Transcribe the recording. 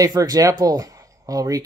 For example, I'll